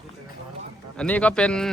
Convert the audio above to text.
อันนี้ก็เป็น